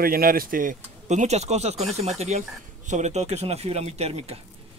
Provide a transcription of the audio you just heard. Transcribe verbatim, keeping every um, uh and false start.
Rellenar este, pues muchas cosas con ese material, sobre todo que es una fibra muy térmica.